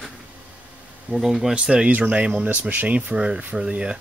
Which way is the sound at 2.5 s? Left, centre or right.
Right.